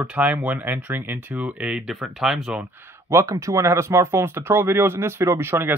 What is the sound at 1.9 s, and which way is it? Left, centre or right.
Speech, centre.